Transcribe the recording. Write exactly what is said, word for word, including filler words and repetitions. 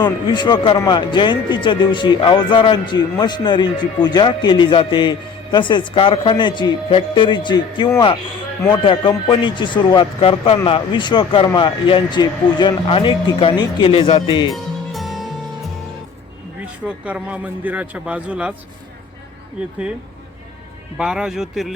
म्हणून विश्वकर्मा जयंतीच्या दिवशी अवजारांची, मशिनरींची पूजा केली जाते. तसेच कारखान्याची, फॅक्टरीची किंवा मोठ्या कंपनीची सुरुवात करताना विश्वकर्मा यांचे पूजन अनेक ठिकाणी केले जाते. विश्वकर्मा मंदिराच्या बाजूलाच येथे बारा ज्योतिर्लिंग.